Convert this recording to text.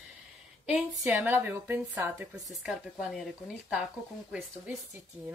E insieme l'avevo pensate queste scarpe qua nere con il tacco, con questo vestitino.